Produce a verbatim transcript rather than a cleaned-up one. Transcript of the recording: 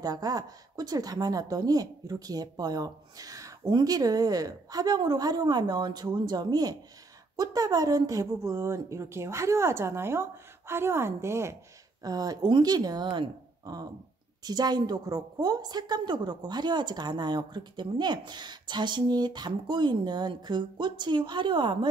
다가 꽃을 담아놨더니 이렇게 예뻐요. 옹기를 화병으로 활용하면 좋은 점이, 꽃다발은 대부분 이렇게 화려하잖아요. 화려한데 어, 옹기는 어, 디자인도 그렇고 색감도 그렇고 화려하지가 않아요. 그렇기 때문에 자신이 담고 있는 그 꽃의 화려함을